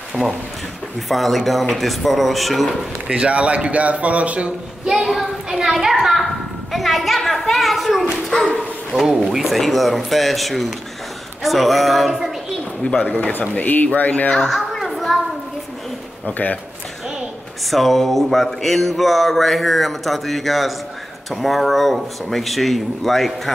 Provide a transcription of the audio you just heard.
Come on. We finally done with this photo shoot. Did y'all like you guys' photo shoot? Yeah, and I got my fast shoes too. Oh, he said he loved them fast shoes. So we about to go get something to eat right now. I want to vlog when we get something to eat. Okay. Yay. So we about to end the vlog right here. I'm gonna talk to you guys tomorrow. So make sure you like, comment.